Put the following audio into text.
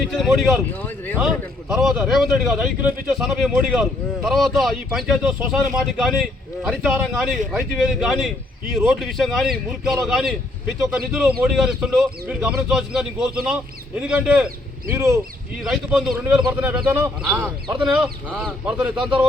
ఇచ్చేది మోడీ గారు. తర్వాత రేవంత్ రెడ్డి గారు 5 కిలోలు ఇచ్చే సన్నబియ్యం మోడీ గారు. తర్వాత ఈ పంచాయతీలో శ్మశాన మాటికి కానీ, హరితహారం కానీ, రైతు వేదిక కానీ, ఈ రోడ్ల విషయం కానీ, మురికాలో కానీ ప్రతి ఒక్క నిధులు మోడీ గారు ఇస్తుండో మీరు గమనించవలసిందిగా నేను కోరుతున్నా. ఎందుకంటే మీరు ఈ రైతు బంధు 2000 పడుతున్నాయా పెద్దనా? పడుతున్నాయా? పడుతున్నాయి. దాని తర్వాత.